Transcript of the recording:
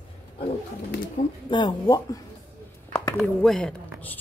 أنا نقرب لكم، ها هو اللي هو هذا.